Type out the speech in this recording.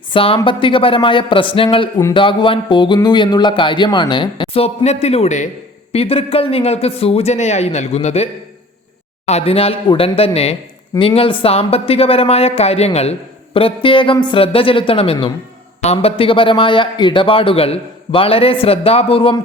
സാമ്പത്തികപരമായ പ്രശ്നങ്ങൾ ഉണ്ടാകുവാൻ പോകുന്നു എന്നുള്ള കാര്യമാണ് സ്വപ്നത്തിലൂടെ പിതൃക്കൾ നിങ്ങൾക്ക് സൂചനയായി നൽകുന്നത്. അതിനാൽ ഉടൻ തന്നെ നിങ്ങൾ സാമ്പത്തികപരമായ കാര്യങ്ങൾ പ്രത്യേകം ശ്രദ്ധ ചെലുത്തണമെന്നും സാമ്പത്തികപരമായ ഇടപാടുകൾ വളരെ ശ്രദ്ധാപൂർവം.